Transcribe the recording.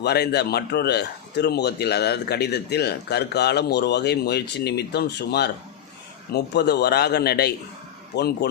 வரைந்த மற்றொரு திருமுகத்தில், அதாவது கடிதத்தில், கற்காலம் ஒரு வகை முயற்சி நிமித்தம் சுமார் 30 வராக நடை பொன்.